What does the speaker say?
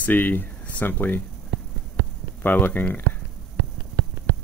See simply by looking.